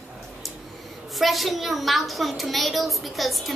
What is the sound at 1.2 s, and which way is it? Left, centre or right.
A woman's voice, centre.